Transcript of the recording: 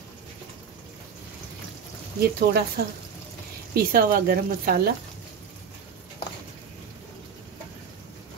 ये थोड़ा सा पिसा हुआ गरम मसाला।